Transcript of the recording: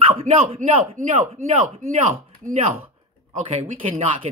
No, no, no, no, no, no. Okay, we cannot get